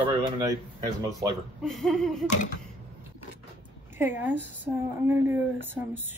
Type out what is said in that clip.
Strawberry lemonade has the most flavor. Okay guys, so I'm gonna do some